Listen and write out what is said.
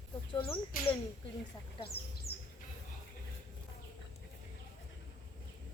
তো চলুন তুলে নিই পিরিং শাকটা।